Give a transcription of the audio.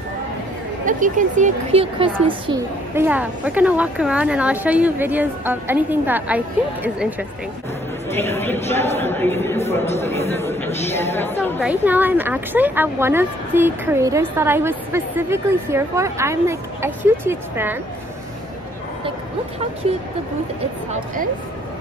Look, you can see a cute Christmas tree. But yeah, we're gonna walk around and I'll show you videos of anything that I think is interesting. Take a picture of the booth in front of you and share. So right now I'm actually at one of the creators that I was specifically here for. I'm like a huge, huge fan. Like, look how cute the booth itself is.